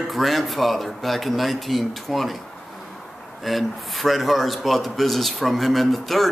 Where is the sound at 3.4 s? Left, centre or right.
Centre.